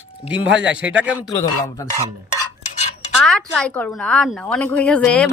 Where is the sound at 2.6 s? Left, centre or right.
Left.